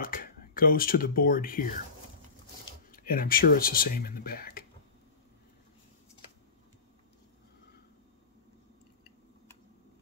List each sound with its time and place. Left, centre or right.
0.0 s speech: left
2.9 s speech: left